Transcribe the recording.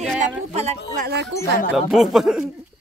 La pupa, la cuca. La pupa.